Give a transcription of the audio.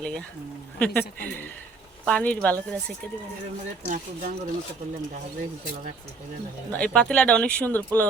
পানির ভালো করে সেকে দিবেন। এই পাতিলাটা অনেক সুন্দর পোলাও।